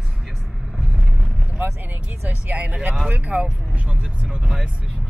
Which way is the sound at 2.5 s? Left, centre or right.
Right.